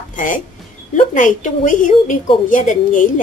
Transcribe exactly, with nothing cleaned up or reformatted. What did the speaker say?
Thể. Lúc này Trung Úy Hiếu đi cùng gia đình nghỉ lễ.